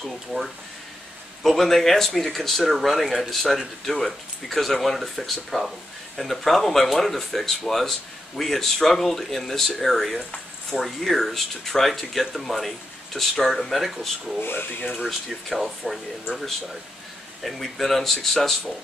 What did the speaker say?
School Board. But when they asked me to consider running, I decided to do it because I wanted to fix a problem. And the problem I wanted to fix was we had struggled in this area for years to try to get the money to start a medical school at the University of California in Riverside. And we'd been unsuccessful.